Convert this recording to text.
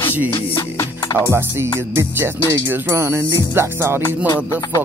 Shit, all I see is bitch ass niggas running these blocks, all these motherfuckers.